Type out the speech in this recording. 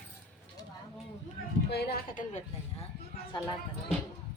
పోయినా కట్టెలు పెట్టినా చల్లారుతుంది.